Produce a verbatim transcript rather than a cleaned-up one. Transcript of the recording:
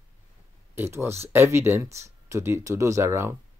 It was evident to the to those around.